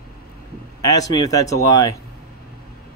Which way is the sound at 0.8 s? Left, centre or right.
Centre.